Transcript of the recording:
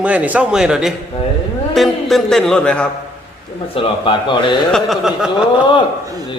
เมื่อยนี่เศร้าเมื่อยแล้วดิ ตื่นเต้นรถไหมครับ มันสลอบปากเปล่าเลยคนมีโชค